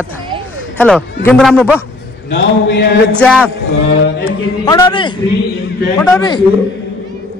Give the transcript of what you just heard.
Hello, game राम्रो भयो। Now we have Good job. LKG Odori. 3 in track Odori. number 2.